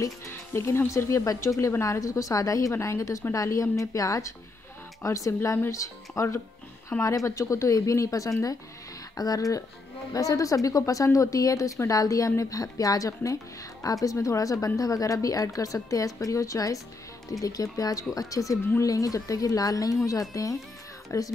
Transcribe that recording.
लेकिन हम सिर्फ ये बच्चों के लिए बना रहे थे, तो इसको सादा ही बनाएंगे। तो इसमें डाली हमने प्याज और शिमला मिर्च, और हमारे बच्चों को तो ये भी नहीं पसंद है, अगर वैसे तो सभी को पसंद होती है। तो इसमें डाल दिया हमने प्याज अपने। आप इसमें थोड़ा सा बंधा वगैरह भी ऐड कर सकते हैं as per your choice. तो देखिए प्याज को अच्छे से भून लेंगे जब तक ये लाल नहीं हो जाते हैं। और इसमें।